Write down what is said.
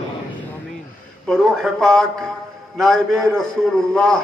बरूह पाक नाइब रसूलुल्लाह।